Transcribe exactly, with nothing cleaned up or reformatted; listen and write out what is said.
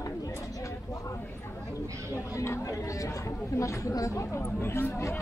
Ty masz swój telefon?